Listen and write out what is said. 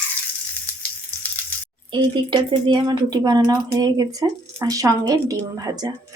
এই দিকটাতে দিয়ে আমার রুটি বানানো হয়ে গেছে, আর সঙ্গে ডিম ভাজা।